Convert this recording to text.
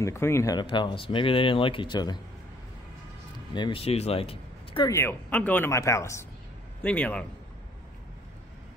The queen had a palace. Maybe they didn't like each other. Maybe she was like, screw you, I'm going to my palace. Leave me alone.